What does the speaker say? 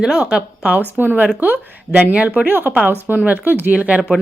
ఇందులో ఒక పావు స్పూన్ వరకు ధనియాల పొడి, ఒక పావు స్పూన్ వరకు జీలకర్ర పొడి.